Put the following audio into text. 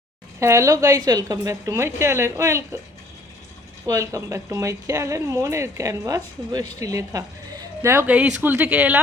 Hello guys, welcome back to my channel, welcome back to my channel মনের canvas বৃষ্টি লেখা। যাই হোক, এই স্কুল থেকে এলাম।